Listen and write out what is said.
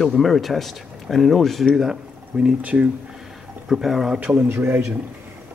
Silver mirror test, and in order to do that we need to prepare our Tollens reagent.